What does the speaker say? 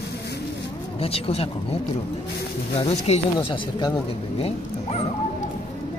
Venga, chicos, a comer, pero lo raro es que ellos no se acercan donde el bebé, tan raro.